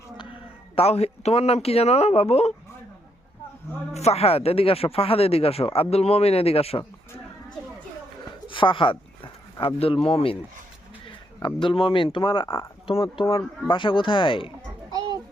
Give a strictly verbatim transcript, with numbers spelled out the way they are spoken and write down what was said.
তাও তোমার নাম কি জানো বাবু? ফাহাদ, এদিকে আসো। ফাহাদ, এদিকে আসো। আব্দুল মমিন, এদিকে আসো। ফাহাদ, আব্দুল মমিন, আব্দুল মমিন, তোমার তোমার তোমার বাসা কোথায়?